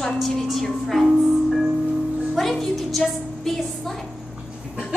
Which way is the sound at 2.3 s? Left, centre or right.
Centre.